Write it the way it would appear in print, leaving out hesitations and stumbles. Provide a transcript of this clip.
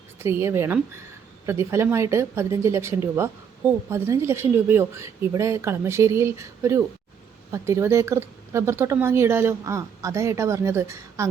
സ്ത്രീയെ വേണം. പ്രതിഫലമായിട്ട് 15 ലക്ഷം രൂപ. ഓ, 15 ലക്ഷം രൂപയോ? ഇവിടെ കളമശ്ശേരിയിൽ ഒരു 10-20 ഏക്കർ റബ്ബർ തോട്ടം വാങ്ങിയിടാലോ. ആ, അതാ ഏട്ടാ പറഞ്ഞത്.